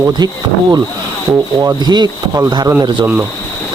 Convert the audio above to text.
অধিক ফুল ও অধিক ফল ধারণের জন্য।